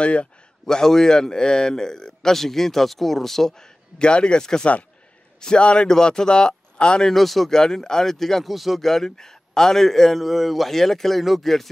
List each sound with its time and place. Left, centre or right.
0.0 s a man's voice: left
0.7 s a man's voice: centre
3.5 s a man's voice: centre
5.9 s speech: centre
7.1 s a man's voice: centre
7.5 s a man's voice: centre
8.5 s a man's voice: centre